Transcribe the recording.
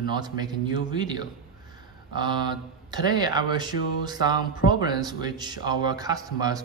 Not make a new video. Today I will show some problems which our customers